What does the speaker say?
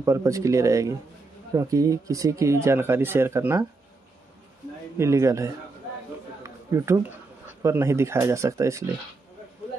Purpose के लिए रहेगी, क्योंकि किसी की जानकारी शेयर करना इलीगल है, यूट्यूब पर नहीं दिखाया जा सकता, इसलिए।